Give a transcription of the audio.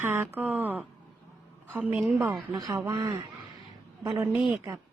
คะก็ คอมเมนต์บอกนะคะว่า บาโลเน่กับ